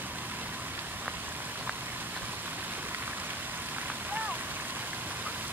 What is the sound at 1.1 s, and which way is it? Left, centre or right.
Rain, right.